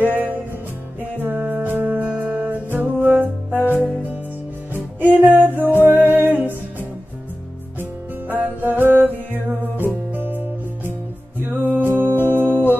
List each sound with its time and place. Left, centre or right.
0.0 s music: right
5.0 s music: right
8.3 s music: right